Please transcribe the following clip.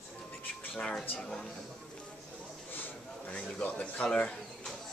The picture clarity one. And then you got the color.